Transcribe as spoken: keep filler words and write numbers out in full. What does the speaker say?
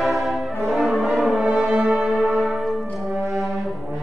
(no speech)